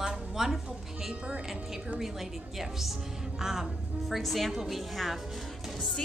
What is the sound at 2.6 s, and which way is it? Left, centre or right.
A woman's voice, centre.